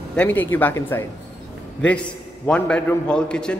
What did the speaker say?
Let me take you back inside. This one bedroom hall kitchen.